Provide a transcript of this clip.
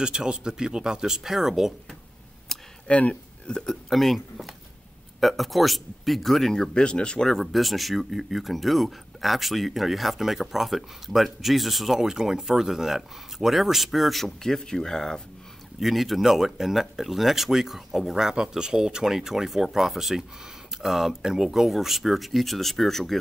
Tells the people about this parable. And, I mean, of course, be good in your business, whatever business you can do. Actually, you have to make a profit. But Jesus is always going further than that. Whatever spiritual gift you have, you need to know it. And next week, I will wrap up this whole 2024 prophecy, and we'll go over each of the spiritual gifts.